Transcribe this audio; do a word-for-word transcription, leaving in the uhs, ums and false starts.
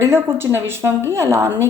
బడిలో కూర్చున్న విశ్వంకి అలా అన్నీ.